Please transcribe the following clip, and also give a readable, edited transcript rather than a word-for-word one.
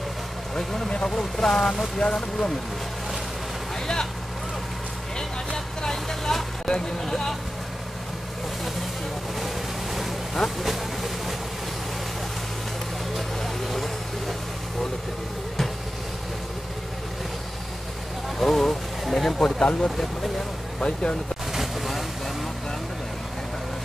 ඔය කියවන මේ කකුල උත්තරාන්නව තියාගන්න පුළුවන් වෙන්නේ. අයියා එහෙන් අඩියක් විතර අයින් කරලා. දැන් කියනද? හා? ෆෝන් එක තියෙනවා. ඔව් ඔව්. මෙහෙම පොඩි තල්ලුවක් දැම්මම යනවා. බයික් යන්න. ගන්න බෑ.